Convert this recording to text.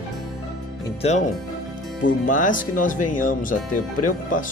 Então, por mais que nós venhamos a ter preocupações,